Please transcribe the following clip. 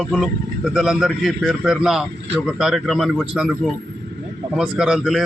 పెద్దలందరికీ పేరు పేరున ఈ యొక్క కార్యక్రమానికి వచ్చినందుకు నమస్కారాలు.